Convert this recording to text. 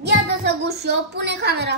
Iată să gust și eu, pune camera.